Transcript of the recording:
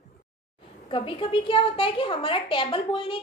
कभी कभी क्या होता है कि हमारा टेबल बोलने।